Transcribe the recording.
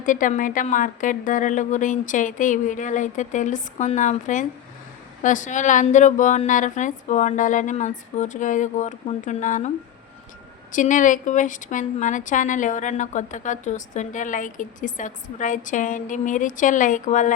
అయితే టమాటా మార్కెట్ ధరల గురించి అయితే ఈ వీడియోలో అయితే తెలుసుకుందాం friends. First of all అందరూ బాగున్నారు ఫ్రెండ్స్, బాగుండాలని మనస్ఫూర్తిగా అయితే కోరుకుంటున్నాను. చిన్న రిక్వెస్ట్ ఫ్రెండ్స్, మన ఛానల్ ఎవరన్నా కొత్తగా చూస్తుంటే లైక్ ఇచ్చి సబ్స్క్రైబ్ చేయండి. మీరు ఇచ్చే లైక్ వల్ల.